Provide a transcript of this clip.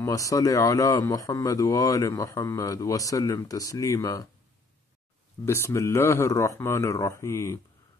صل على محمد وآل محمد وسلم تسليما. بسم الله الرحمن الرحيم.